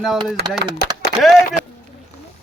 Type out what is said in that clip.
Jai Hind.